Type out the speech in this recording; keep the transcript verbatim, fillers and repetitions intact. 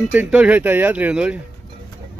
Não tem todo jeito aí, Adriano, hoje.